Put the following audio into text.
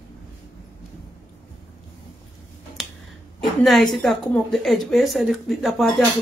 It nice, it a come up the edge. But you said the part have to